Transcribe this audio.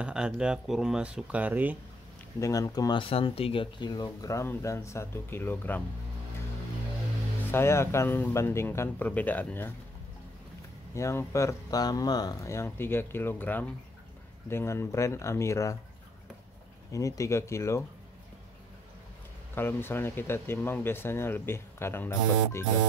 Ada kurma Sukari dengan kemasan 3 kg dan 1 kg. Saya akan bandingkan perbedaannya. Yang pertama, yang 3 kg dengan brand Amira. Ini 3 kilo. Kalau misalnya kita timbang biasanya lebih, kadang dapat 3.